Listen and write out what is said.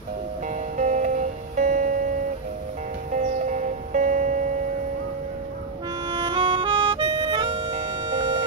(no speech)